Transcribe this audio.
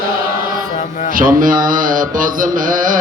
শমে বজমে।